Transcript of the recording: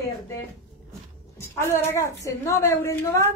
Verde. Allora ragazze, 9,90 euro.